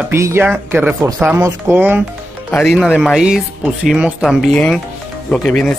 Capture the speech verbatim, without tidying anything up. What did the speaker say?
Capilla que reforzamos con harina de maíz, pusimos también lo que viene